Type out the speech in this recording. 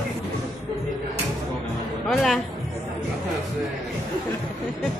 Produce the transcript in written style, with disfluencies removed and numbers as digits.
Hola.